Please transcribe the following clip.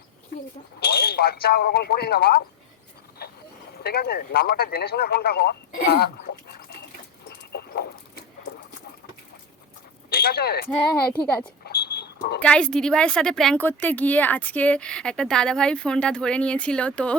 বয়স বাচ্চা, ওরকম করিস না মা, ঠিক আছে? নাম্বারটা জেনে শুনে ফোনটা কর, ঠিক আছে? হ্যাঁ হ্যাঁ, ঠিক আছে। গাইস, দিদিভাইয়ের সাথে প্র্যাঙ্ক করতে গিয়ে আজকে একটা দাদাভাই ফোনটা ধরে নিয়েছিল, তো।